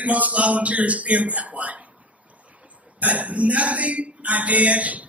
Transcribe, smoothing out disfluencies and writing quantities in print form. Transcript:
Most volunteers feel that way. But nothing I did